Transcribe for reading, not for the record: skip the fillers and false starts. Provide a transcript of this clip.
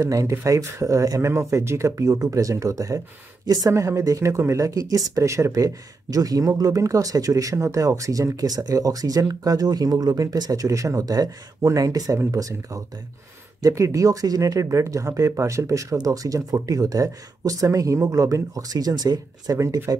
95 mm of Hg का PO2 present होता है। इस समय हमें देखने को मिला कि इस प्रेशर पे जो हीमोग्लोबिन का सैचुरेशन होता है, ऑक्सीजन का जो हीमोग्लोबिन पे सैचुरेशन होता है वो 97% का होता है। जबकि डीऑक्सीजनेटेड ब्लड जहाँ पे partial pressure of the oxygen 40 होता है, उस समय हीमोग्लोबिन ऑक्सीजन से 75।